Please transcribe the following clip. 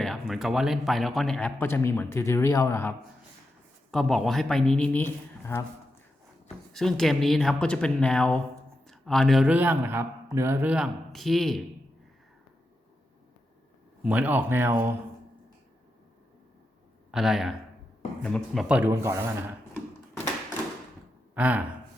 เหมือนกับว่าเล่นไปแล้วก็ในแอปก็จะมีเหมือน tutorial นะครับ ก็บอกว่าให้ไปนี้นี้นี้นะครับ ซึ่งเกมนี้นะครับก็จะเป็นแนวเนื้อเรื่องนะครับ เนื้อเรื่องที่ เหมือนออกแนว อะไรอ่ะ เดี๋ยวมาเปิดดูกันก่อนแล้วกันนะฮะ